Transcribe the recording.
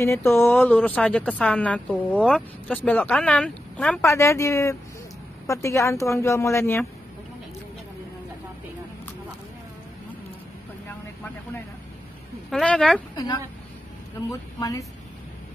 Ini tuh lurus aja ke sana tuh, terus belok kanan. Nampak deh di pertigaan tukang jual molennya. Kenyang nikmat aku enak. Enak ya guys? Enak. Lembut, manis.